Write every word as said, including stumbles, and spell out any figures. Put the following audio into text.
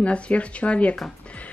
На сверхчеловека.